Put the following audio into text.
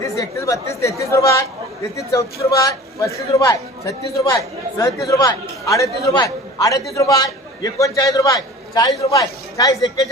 30, 31, 32, 33 रुपये, 33, 34 रुपये, 35 रुपये, 36 रुपये, 37 रुपये, 38 रुपये, 38 रुपये, 39 रुपये, 40 रुपये, 40, 41.